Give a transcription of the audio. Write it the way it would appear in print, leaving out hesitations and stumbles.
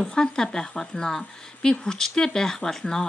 Ухаантай байх болно. Би хүчтэй байх болно.